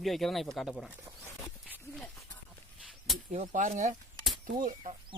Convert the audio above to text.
எப்படி வைக்கிறத நான் இப்போ காட்ட போகிறேன். இப்போ பாருங்கள்,